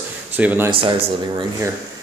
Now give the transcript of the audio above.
So you have a nice sized living room here.